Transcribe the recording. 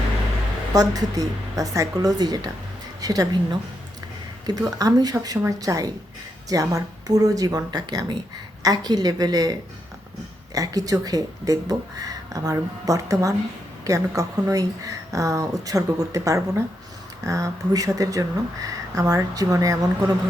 পদ্ধতি বা সাইকোলজি যেটা, সেটা ভিন্ন। কিন্তু আমি সবসময় চাই যে আমার পুরো জীবনটাকে আমি একই লেভেলে, একই চোখে দেখব। আমার বর্তমানকে আমি কখনোই উৎসর্গ করতে পারবো না ভবিষ্যতের জন্য। আমার জীবনে এমন কোনো।